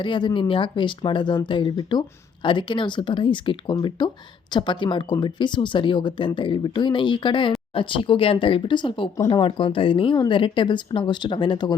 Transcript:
ಸರಿ, ಅದನ್ನ ಇನ್ನು ಯಾಕೆ ವೇಸ್ಟ್ ಮಾಡೋದು ಅಂತ ಹೇಳ್ಬಿಟ್ಟು ಅದಕ್ಕೇ ಒಂದು ಸ್ವಲ್ಪ ರೈಸ್ಗೆ ಇಟ್ಕೊಂಡ್ಬಿಟ್ಟು ಚಪಾತಿ ಮಾಡ್ಕೊಂಬಿಟ್ವಿ. ಸೊ ಸರಿ ಹೋಗುತ್ತೆ ಅಂತ ಹೇಳ್ಬಿಟ್ಟು. ಇನ್ನು ಈ ಕಡೆ ಚೀಕುಗೆ ಅಂತ ಹೇಳ್ಬಿಟ್ಟು ಸ್ವಲ್ಪ ಉಪ್ಮಾನ ಮಾಡ್ಕೊತಾ ಇದ್ದೀನಿ. ಒಂದು 2 ಟೇಬಲ್ ಸ್ಪೂನ್ ಆಗೋಷ್ಟು ರವೆನ ತೊಗೊಂಡು.